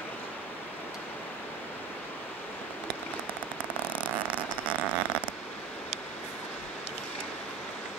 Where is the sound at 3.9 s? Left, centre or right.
Right.